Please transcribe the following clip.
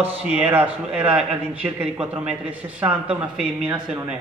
Sì, era all'incirca di 4,60 m, una femmina se non